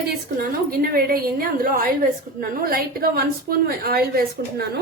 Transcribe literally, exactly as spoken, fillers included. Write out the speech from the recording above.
తీసుకున్నాను, గిన్నె వేడయ్యింది, అందులో ఆయిల్ వేసుకుంటున్నాను. లైట్ గా one spoon oil వేసుకుంటున్నాను.